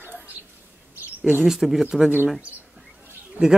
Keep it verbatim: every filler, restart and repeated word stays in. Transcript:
এই জিনিস তো বীরত্ব ব্যঞ্জক নয়।